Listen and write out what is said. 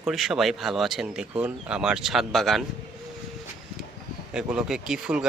করি সবাই ভালো আছেন। দেখুন আমার ছাদ বাগান, এগুলোকে কি ফুল।